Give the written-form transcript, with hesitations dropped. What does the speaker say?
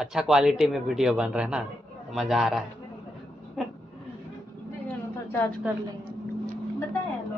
अच्छा क्वालिटी में वीडियो बन रहा है ना, तो मज़ा आ रहा है। ठीक है ना, थोड़ा चार्ज कर लेंगे। बताया।